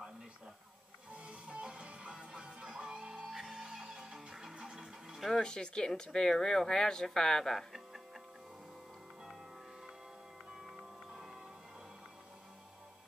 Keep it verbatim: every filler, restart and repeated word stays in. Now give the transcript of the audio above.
Prime Minister. Oh, she's getting to be a real how's your father.